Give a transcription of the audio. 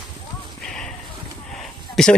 Piso.